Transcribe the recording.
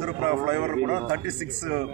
Flyover కూడా 36.